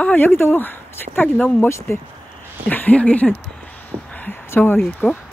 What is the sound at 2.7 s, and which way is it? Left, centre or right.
Speech, left.